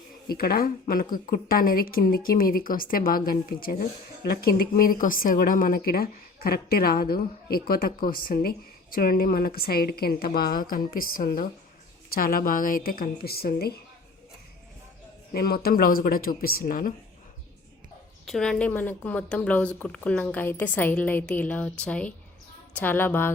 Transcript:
ఇక్కడ మనకు కుట్ట అనేది కిందికి మీదికి వస్తే బాగా కనిపించదు. అలా కిందికి మీదికి వస్తే కూడా మనకి ఇక్కడ కరెక్ట్ రాదు, ఎక్కువ తక్కువ వస్తుంది. చూడండి, మనకు సైడ్కి ఎంత బాగా కనిపిస్తుందో, చాలా బాగా అయితే కనిపిస్తుంది. నేను మొత్తం బ్లౌజ్ కూడా చూపిస్తున్నాను. చూడండి, మనకు మొత్తం బ్లౌజ్ కుట్టుకున్నాక అయితే సైడ్లు అయితే ఇలా వచ్చాయి, చాలా బాగా.